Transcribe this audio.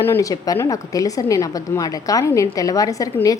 అని చెప్పాను, నాకు తెలుసని నేను అబద్ధం ఆడా. కానీ నేను తెల్లవారేసరికి నేను.